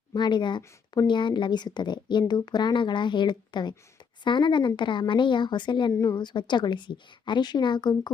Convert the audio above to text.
ಮಾಡಿದ ಪುಣ್ಯ ಲಭಿಸುತ್ತದೆ ಎಂದು ಪುರಾಣಗಳ ಹೇಳುತ್ತವೆ. ಸ್ನಾನದ ನಂತರ ಮನೆಯ ಹೊಸಲನ್ನು ಸ್ವಚ್ಛಗೊಳಿಸಿ ಅರಿಶಿಣ ಕುಂಕುಮ.